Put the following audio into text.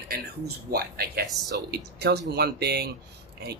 And who's what, I guess. So it tells you one thing and it